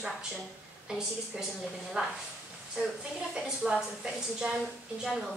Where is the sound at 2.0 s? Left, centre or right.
Centre.